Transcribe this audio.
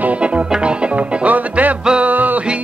For the devil, he